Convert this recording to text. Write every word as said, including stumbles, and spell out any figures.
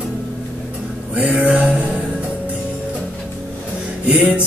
Where I've been. It's